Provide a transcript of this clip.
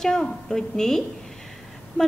ចុះដូចនេះ។